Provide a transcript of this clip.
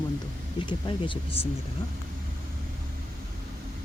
이렇게 빨개지고 있습니다.